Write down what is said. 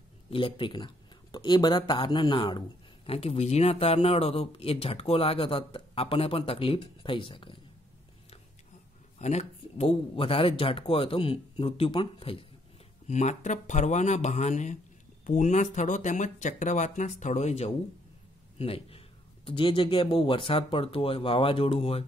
ઇલેક્ટ્રિકના, તો એ બધા તારને ના અડવું, કારણ કે વીજળીના તાર ના અડો તો એ ઝટકો લાગે તો આપણને પણ તકલીફ થઈ શકે અને બહુ વધારે ઝટકો હોય તો મૃત્યુ પણ થઈ શકે. માત્ર ફરવાના બહાને પૂરના સ્થળો તેમજ ચક્રવાતના સ્થળોએ જવું નહીં. તો જે જગ્યાએ બહુ વરસાદ પડતો હોય, વાવાઝોડું હોય.